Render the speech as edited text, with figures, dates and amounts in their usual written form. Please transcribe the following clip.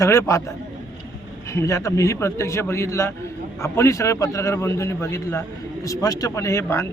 सगळे पाहतात. म्हणजे आता मीही प्रत्यक्ष बघितला, आपणही सगळे पत्रकार बंधूंनी बघितला की स्पष्टपणे हे बांध.